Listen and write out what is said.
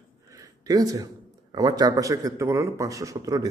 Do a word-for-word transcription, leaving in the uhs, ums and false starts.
ঠিক আছে? আমার চারপাশের ক্ষেত্রফল হলো পাঁচশো সতেরো।